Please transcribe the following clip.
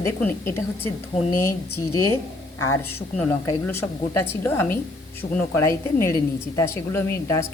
দেখুন, এটা হচ্ছে ধনে, জিরে আর শুকনো লঙ্কা, এগুলো সব গোটা ছিল, আমি শুকনো কড়াইতে নেড়ে নিয়েছি। তা সেগুলো আমি ডাস্ট।